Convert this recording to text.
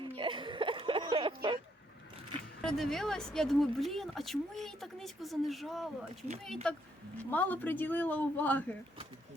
Продивилась, я думаю, блін, а чому я її так низько занижала? А чому я їй так мало приділила уваги?